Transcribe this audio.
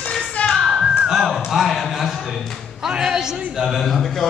Yourself. Oh, hi, I'm Ashley. Hi, Ashley. Devin.